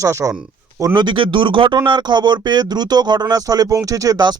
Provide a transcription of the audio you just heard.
প্রশাসন। অন্যদিকে দুর্ঘটনার খবর পেয়ে দ্রুত ঘটনাস্থলে পৌঁছেছে দাস।